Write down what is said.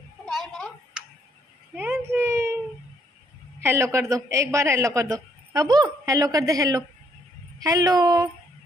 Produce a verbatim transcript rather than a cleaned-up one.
Hello कर दो एक बार, हेलो कर दो अबू, हेलो कर दे, हेलो हेलो।